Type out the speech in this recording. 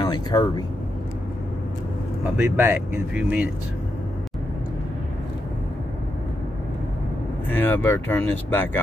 Curvey. I'll be back in a few minutes. And I better turn this back